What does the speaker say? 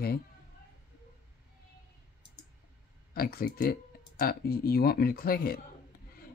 Okay. I clicked it. You want me to click it?